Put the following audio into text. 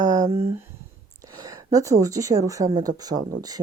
No cóż, dzisiaj ruszamy do przodu. Dzisiaj